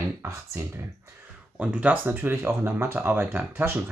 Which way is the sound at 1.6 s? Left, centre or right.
Centre.